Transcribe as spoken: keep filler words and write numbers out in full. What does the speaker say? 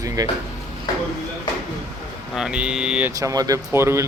आहे आणि याच्यामध्ये फोर व्हील.